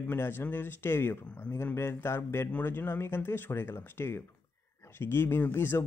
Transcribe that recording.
মুডে আছিলাম, stay away from. আমি এখানে তার ব্যাড মুডের জন্য আমি এখান থেকে সরে গেলাম, stay away from. She gave him piece of.